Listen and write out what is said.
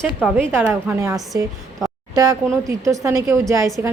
তবেই তারা ওখানে আসছে। একটা কোনো তীর্থস্থানে কেউ যায়, সেখানে।